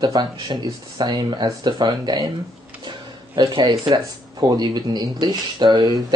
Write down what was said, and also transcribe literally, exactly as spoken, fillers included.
The function is the same as the phone game. Okay, so that's poorly written English, though.